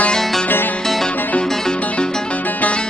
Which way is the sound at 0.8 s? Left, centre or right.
Centre.